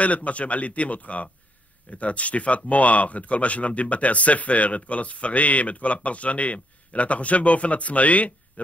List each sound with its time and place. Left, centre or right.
0.0 s speech: left